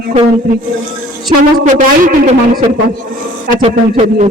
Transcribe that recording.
মুখ্যমন্ত্রী সমস্তটাই কিন্তু মানুষের কাছে পৌঁছে দিয়েছে।